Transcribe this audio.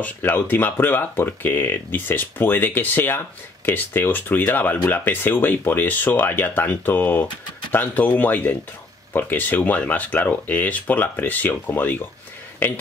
La última prueba, porque dices, puede que sea que esté obstruida la válvula PCV y por eso haya tanto, tanto humo ahí dentro. Porque ese humo además, claro, es por la presión, como digo.